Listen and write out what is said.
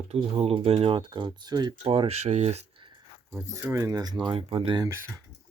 Тут голубенятка, оцієї пари ще є. Оцієї не знаю, подивимося.